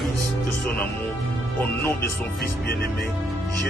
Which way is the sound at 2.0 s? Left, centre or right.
Left.